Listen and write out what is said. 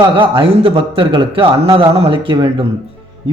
5 பக்தர்களுக்கு அன்னதானம் அளிக்க வேண்டும்.